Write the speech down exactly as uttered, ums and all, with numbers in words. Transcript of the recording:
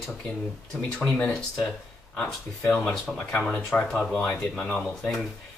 Took in took me twenty minutes to actually film. I just put my camera on a tripod while I did my normal thing.